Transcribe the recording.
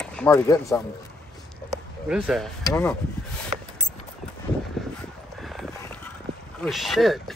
I'm already getting something. What is that? I don't know. Oh shit.